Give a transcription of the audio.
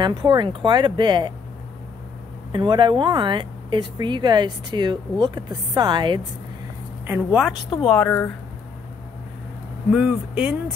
I'm pouring quite a bit, and what I want is for you guys to look at the sides and watch the water move into.